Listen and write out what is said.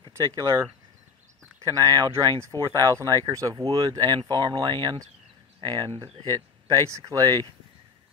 Particular canal drains 4,000 acres of wood and farmland, and it basically